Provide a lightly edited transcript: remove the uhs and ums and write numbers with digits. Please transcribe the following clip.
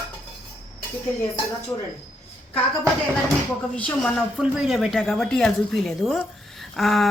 Pickle చేస్తున్నా చూడండి. కాకపోతే ఏంటంటే మీకు ఒక విషయం, మొన్న ఫుల్ వీడియో పెట్టా కాబట్టి ఇవాళ చూపించలేదు.